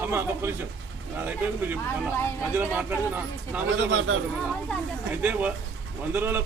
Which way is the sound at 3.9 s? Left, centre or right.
Right.